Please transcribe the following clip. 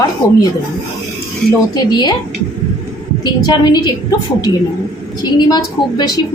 আর কমিয়ে দেবো। লোতে দিয়ে 3-4 মিনিট একটু ফুটিয়ে নেব। চিংড়ি মাছ খুব বেশি।